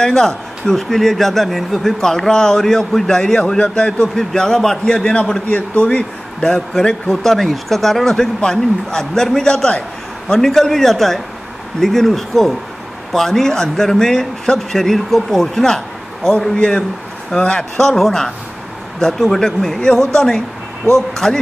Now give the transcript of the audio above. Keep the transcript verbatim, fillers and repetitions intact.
जाएगा कि उसके लिए ज़्यादा नहीं तो फिर कॉलरा और या कुछ डायरिया हो जाता है तो फिर ज़्यादा बाटलियाँ देना पड़ती है, तो भी करेक्ट होता नहीं। इसका कारण है कि पानी अंदर में जाता है और निकल भी जाता है, लेकिन उसको पानी अंदर में सब शरीर को पहुंचना और ये एब्सॉर्ब होना धातु घटक में ये होता नहीं, वो खाली।